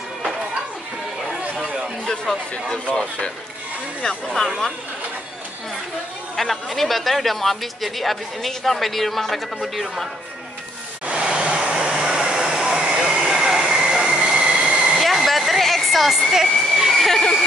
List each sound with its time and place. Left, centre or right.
2.9 s speech: left
6.3 s speech: centre
11.1 s hair dryer: right
15.0 s a sound: centre
16.9 s a sound: centre
17.2 s speech: centre